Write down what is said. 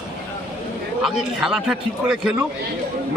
আগে খেলাটা ঠিক করে খেলুক।